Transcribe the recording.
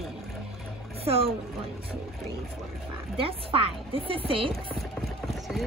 So 1, 2, 3, 4, 5. That's 5. This is 6.